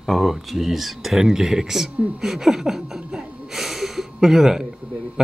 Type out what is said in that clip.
Oh jeez, 10 gigs. Look at that.